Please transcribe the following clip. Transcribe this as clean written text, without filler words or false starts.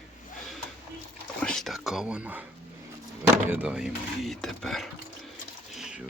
Ось така вона. Викидаємо її тепер.